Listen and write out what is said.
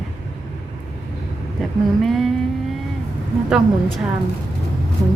จับมือแม่ ไม่ต้องหมุนชาม หมุน